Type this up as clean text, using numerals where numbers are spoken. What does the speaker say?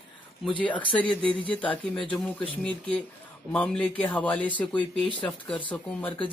मुझे अक्सरियत दे दीजिए ताकि मैं जम्मू कश्मीर के मामले के हवाले से कोई पेशरफ्त कर सकूं। मरकजी।